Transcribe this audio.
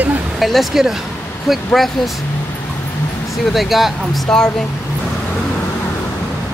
All right, let's get a quick breakfast. See what they got. I'm starving.